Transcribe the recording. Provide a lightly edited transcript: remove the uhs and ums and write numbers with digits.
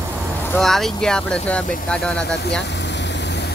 તો આવી ગયા આપણે સોયાબીન કાઢવાના હતા ત્યાં.